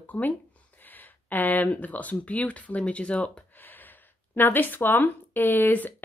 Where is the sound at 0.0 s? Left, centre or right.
Left.